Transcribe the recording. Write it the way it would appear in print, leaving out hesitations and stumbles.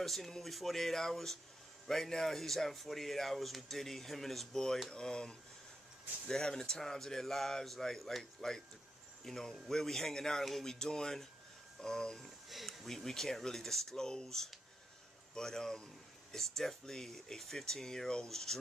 Ever seen the movie 48 Hours? Right now, he's having 48 hours with Diddy, him and his boy. They're having the times of their lives, like, you know, where we hanging out and what we doing. We can't really disclose, but it's definitely a 15-year-old's dream.